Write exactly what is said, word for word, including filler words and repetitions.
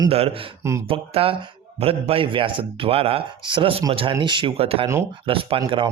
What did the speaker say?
અંદર વક્તા ભરતભાઈ વ્યાસ દ્વારા સરસ મજાની શિવકથાનું રસપાન કરવામાં.